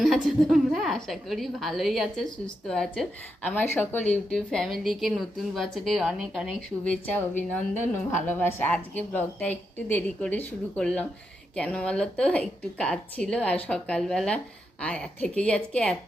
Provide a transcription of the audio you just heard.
আছো তোমরা? আশা করি ভালোই আছো, সুস্থ আছো। আমার সকল ইউটিউব ফ্যামিলিকে নতুন বছরের অনেক অনেক শুভেচ্ছা, অভিনন্দন ও ভালোবাসা। আজকে ব্লগটা একটু দেরি করে শুরু করলাম, কেন বলো তো? একটু কাজ ছিল আর সকালবেলা আর থেকেই আজকে।